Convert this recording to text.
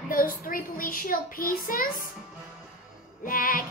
Those 3 police shield pieces. Lag.